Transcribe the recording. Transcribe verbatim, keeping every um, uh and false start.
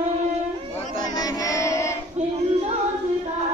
वतन है। हिंदुस्तान।